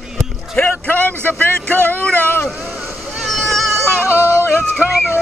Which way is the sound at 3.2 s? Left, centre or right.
Centre.